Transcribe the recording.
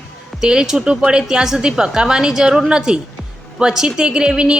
તેલ છૂટું પડે ત્યાં સુધી પકાવવાની જરૂર નથી. પછી તે ગ્રેવીની.